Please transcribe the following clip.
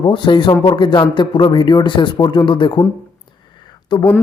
সেই সম্পর্কে জানতে পুরো ভিডিওটি শেষ পর্যন্ত দেখুন। তো বন্ধু।